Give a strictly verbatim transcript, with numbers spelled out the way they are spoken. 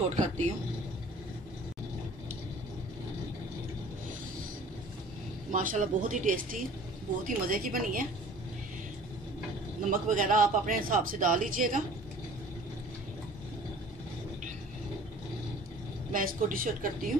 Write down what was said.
Out करती हूँ। माशाल्लाह बहुत ही टेस्टी, बहुत ही मज़े की बनी है। नमक वगैरह आप अपने हिसाब से डाल लीजिएगा। मैं इसको डिश आउट करती हूँ।